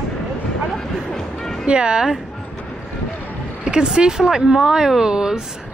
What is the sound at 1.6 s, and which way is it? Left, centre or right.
Speech, right.